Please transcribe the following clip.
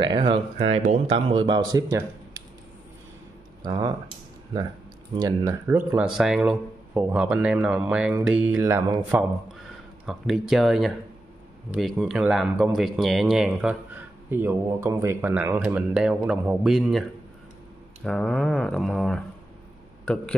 Rẻ hơn, 2480 bao ship nha. Đó nè, nhìn nè, rất là sang luôn, phù hợp anh em nào mang đi làm văn phòng hoặc đi chơi nha. Việc làm công việc nhẹ nhàng thôi, ví dụ công việc mà nặng thì mình đeo đồng hồ pin nha. Đó, đồng hồ cực.